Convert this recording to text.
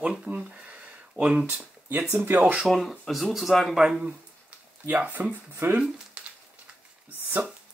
Unten. Und jetzt sind wir auch schon sozusagen beim, ja, fünften Film. So.